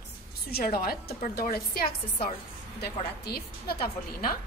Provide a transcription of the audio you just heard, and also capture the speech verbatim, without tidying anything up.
Sugjerohet të përdoret si aksesor dekorativ në tavolina.